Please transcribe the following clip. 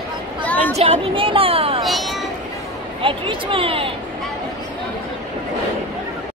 Punjabi Mela at Richmond.